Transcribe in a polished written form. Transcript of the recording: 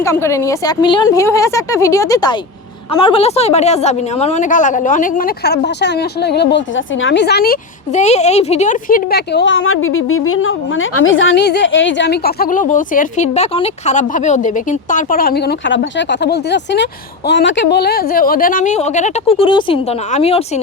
Income করে নিয়েছে, 1 million view হয়েছে একটা ভিডিওতে। তাই আমার বলেছে ওই বাড়ি আর যাবি না। আমার মানে গালাগালি, অনেক মানে খারাপ ভাষায়, আমি আসলে এগুলো বলতে চাচ্ছি না। আমি জানি যে এই ভিডিওর ফিডব্যাকেও আমার বিভিন্ন মানে আমি জানি যে এই যে আমি কথাগুলো বলছি এর ফিডব্যাক অনেক খারাপভাবেও দেবে, কিন্তু তারপরও আমি কোনো খারাপ ভাষায় কথা বলতে চাচ্ছি না। ও আমাকে বলে যে ওদের আমি ওদের একটা কুকুরও চিনতো না, আমি ওর চিনি।